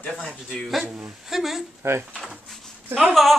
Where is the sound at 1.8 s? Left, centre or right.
Right.